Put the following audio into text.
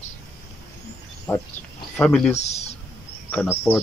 But families can afford.